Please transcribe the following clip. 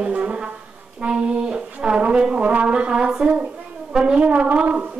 นั้นนะคะ ใน โรงเรียนของเรานะคะ ซึ่งวันนี้เราก็